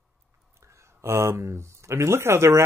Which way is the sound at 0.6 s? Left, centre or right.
Right.